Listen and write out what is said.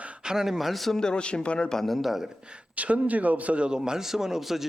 하나님 말씀대로 심판을 받는다 그래. 천지가 없어져도 말씀은 없어지지.